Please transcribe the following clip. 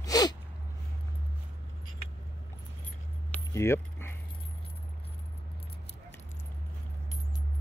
Yep.